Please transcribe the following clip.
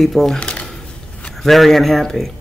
People are very unhappy.